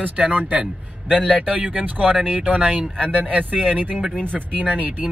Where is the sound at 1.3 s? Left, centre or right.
Right.